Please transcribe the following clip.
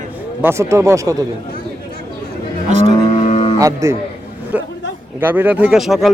বাছুরটার বয়স কতদিন? 8 দিন। গাভীটা থেকে সকাল।